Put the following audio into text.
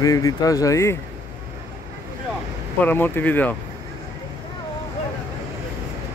Veio de Itajaí para Montevidéu.